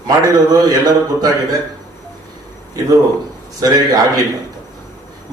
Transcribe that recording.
ಮಾಡಿರೋದು ಎಲ್ಲರಿಗೂ ಗೊತ್ತಾಗಿದೆ, ಇದು ಸರಿಯಾಗಿ ಆಗಲಿಲ್ಲ ಅಂತ.